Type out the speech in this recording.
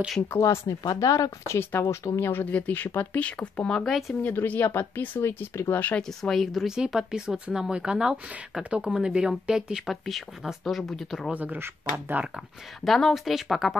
Очень классный подарок в честь того, что у меня уже 2000 подписчиков. Помогайте мне, друзья, подписывайтесь, приглашайте своих друзей подписываться на мой канал. Как только мы наберем 5000 подписчиков, у нас тоже будет розыгрыш подарка. До новых встреч, пока-пока.